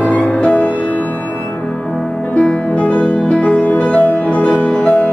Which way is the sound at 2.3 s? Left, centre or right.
Left.